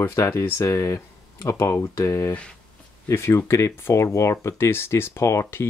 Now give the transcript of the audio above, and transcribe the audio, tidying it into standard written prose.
If that is about if you grip forward, but this part